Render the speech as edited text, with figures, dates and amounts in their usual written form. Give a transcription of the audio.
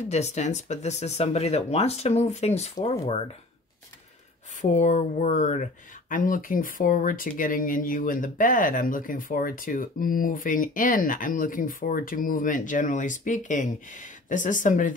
Distance, but this is somebody that wants to move things forward. Forward. I'm looking forward to getting in you in the bed. I'm looking forward to moving in. I'm looking forward to movement, generally speaking. This is somebody